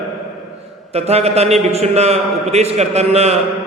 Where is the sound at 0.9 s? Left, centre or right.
Right.